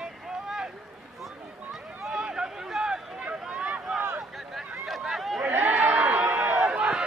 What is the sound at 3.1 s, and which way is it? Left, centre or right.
Boat, right.